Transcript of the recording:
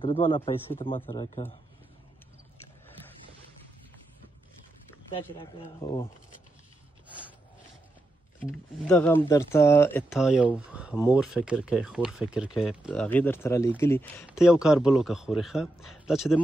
رضوانه، پیسې ته ماته راکړه. دا چې راکړه. هو، دغه هم درته تا یو مور فکر کوي، خور فکر کوي، هغې درته رالېږلي. ته یو کار بل وکړه خورې، ښه؟ دا چې د.